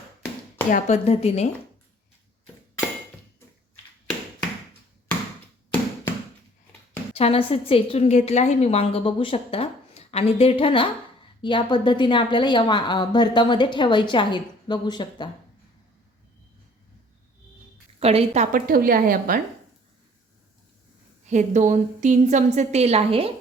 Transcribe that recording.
या पद्धतीने. छान असं चेचून घेतलं आहे मी वांग, बघू शकता. आणि देठं ना या पद्धतीने आपल्याला या भरतामध्ये ठेवायचे आहेत, बघू शकता. कढई तापत ठेवली आहे आपण. हे 2-3 चमचे तेल आहे.